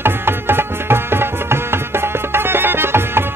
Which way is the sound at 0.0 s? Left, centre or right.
Right.